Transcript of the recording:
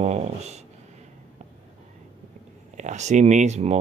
Asimismo,